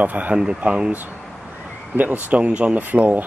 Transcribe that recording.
Off £100. Little stones on the floor.